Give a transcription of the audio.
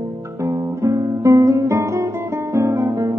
(no speech)